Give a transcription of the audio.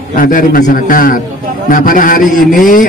Ada di masyarakat. Nah, pada hari ini.